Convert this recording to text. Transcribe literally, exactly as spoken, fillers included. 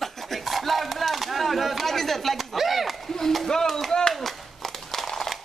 Flag, flag, flag. Flag is there, flag is there. Go, go!